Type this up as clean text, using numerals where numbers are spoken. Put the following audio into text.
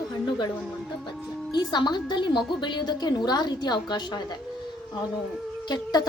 ಹಣ್ಣುಗಳು ಅನ್ನುವಂಥ ಪದ್ಯ. ಈ ಸಮಾಜದಲ್ಲಿ ಮಗು ಬೆಳೆಯೋದಕ್ಕೆ ನೂರಾರು ರೀತಿಯ ಅವಕಾಶ ಇದೆ. ಅವನು ಕೆಟ್ಟ.